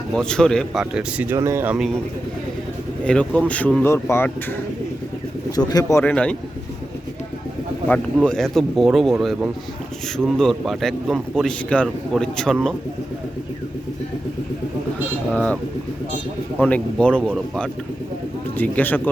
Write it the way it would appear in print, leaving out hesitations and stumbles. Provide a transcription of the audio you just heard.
বছরে পাটের সিজনে আমি এরকম সুন্দর পাট চোখে পড়ে নাই। পাটগুলো এত বড় বড় এবং সুন্দর পাট, একদম পরিষ্কার পরিচ্ছন্ন, অনেক বড় বড় পাট। জিজ্ঞাসা।